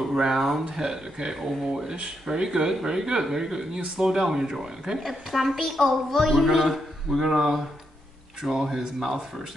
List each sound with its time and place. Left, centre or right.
0.1 s a woman's voice: centre